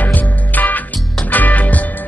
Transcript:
(no speech)